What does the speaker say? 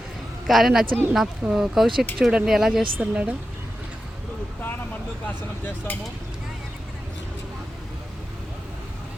కానీ నా కౌశిక్ చూడండి ఎలా చేస్తున్నాడు. ఇప్పుడు ఉత్థాన మండూకాసనం చేస్తాము.